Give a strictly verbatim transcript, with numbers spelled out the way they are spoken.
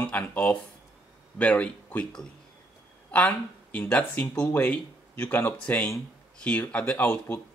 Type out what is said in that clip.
And off very quickly. And in that simple way, you can obtain here at the output.